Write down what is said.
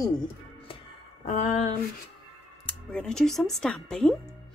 We're going to do some stamping.